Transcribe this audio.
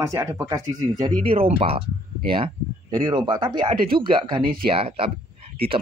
Masih ada bekas di sini. Jadi ini rompal ya. Jadi rompal. Tapi ada juga Ganesha tapi di